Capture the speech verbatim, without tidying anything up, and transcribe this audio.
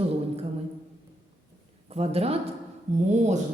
Долоньками. Квадрат можна.